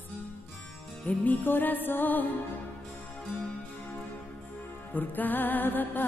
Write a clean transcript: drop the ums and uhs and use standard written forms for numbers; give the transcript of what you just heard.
En mi corazón, por cada